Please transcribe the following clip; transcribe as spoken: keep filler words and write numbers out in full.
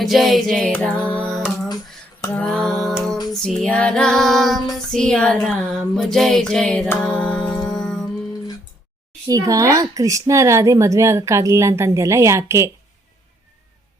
ಜಯ ಜಯ ರಾಮ್ ರಾಮ್ ಸಿಯಾ ರಾಮ್ ಸಿಯಾ ರಾಮ್ ಜಯ ಜಯ ರಾಮ್. ಈಗ ಕೃಷ್ಣ ರಾಧೆ ಮದುವೆ ಆಗಕ್ಕಾಗ್ಲಿಲ್ಲ ಅಂತಂದೆಲ್ಲ, ಯಾಕೆ?